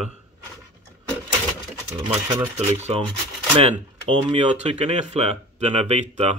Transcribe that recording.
Man kan inte liksom. Men om jag trycker ner flap, den här vita.